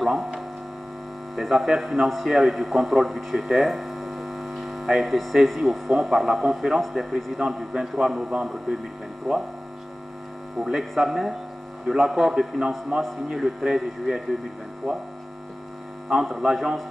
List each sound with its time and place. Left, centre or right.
1.3 s a man's voice: centre
10.6 s a man's voice: centre
16.1 s a man's voice: centre